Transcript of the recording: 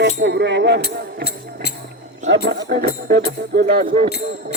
Lavrowa. लागू।